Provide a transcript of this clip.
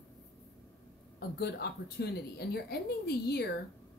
A good opportunity. And you're ending the year